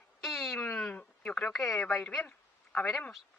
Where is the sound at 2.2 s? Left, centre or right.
Left.